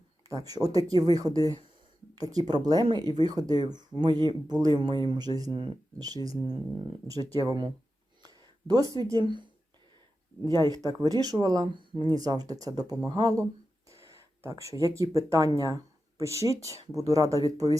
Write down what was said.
Так що отакі виходи, такі проблеми і виходи були в моєму життєвому досвіді. Я їх так вирішувала, мені завжди це допомагало. Так що, які питання, пишіть, буду рада відповісти.